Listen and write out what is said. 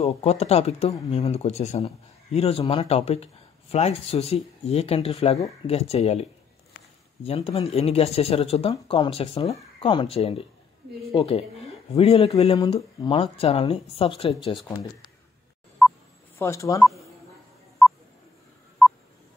ఒక కొత్త టాపిక్తో మీ ముందుకు వచ్చేసాను. ఈరోజు మన టాపిక్ ఫ్లాగ్స్ చూసి ఏ కంట్రీ ఫ్లాగో గెస్ చేయాలి. ఎంతమంది ఎన్ని గెస్ చేశారో చూద్దాం. కామెంట్ సెక్షన్లో కామెంట్ చేయండి. ఓకే, వీడియోలోకి వెళ్ళే ముందు మన ఛానల్ని సబ్స్క్రైబ్ చేసుకోండి. First one.